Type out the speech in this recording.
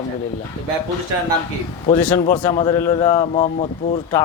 আলহামদুলিল্লাহ। তো ভাই, প্রতিষ্ঠানের নাম কি? পজিশন পড়ছে আমাদের হলো মোহাম্মদপুর।